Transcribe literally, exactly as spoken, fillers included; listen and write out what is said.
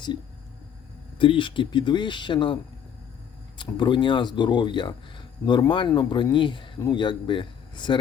Трішки підвищена. Броня, здоров'я нормально, броні, ну, якби.